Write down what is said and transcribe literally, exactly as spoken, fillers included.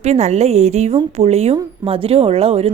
നല്ല എരിവും പുളിയും മധുരവും ഉള്ള ഒരു.